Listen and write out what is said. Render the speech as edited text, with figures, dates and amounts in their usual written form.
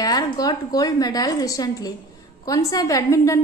Got gold medal recently? कौन सा badminton?